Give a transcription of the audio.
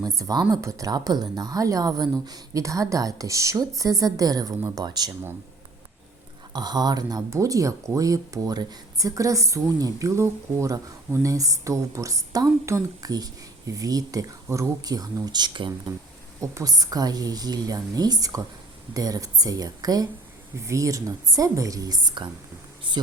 Ми з вами потрапили на галявину. Відгадайте, що це за дерево ми бачимо? Гарна будь-якої пори. Це красуня білокора, у неї стовбур стан тонкий, віти, руки гнучки. Опускає гілля низько, деревце яке, вірно, це берізка.